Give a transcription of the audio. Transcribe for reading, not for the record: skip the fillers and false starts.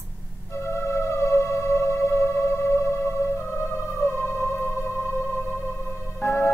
(no speech)